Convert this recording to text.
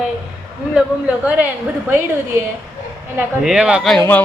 હુમલો બુમલો કરે ને બધું પડ્યું રહે એના કરતા. એવા કઈ.